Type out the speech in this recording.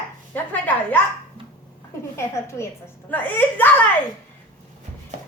Jak najdalej, ja? Nie, no czuję coś tu. No idź dalej!